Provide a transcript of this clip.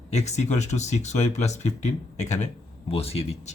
X equals to 6y plus 15 এখানে বসিয়ে দিচ্ছি।